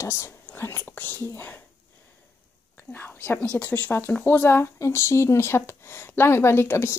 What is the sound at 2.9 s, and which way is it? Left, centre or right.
Speech, left.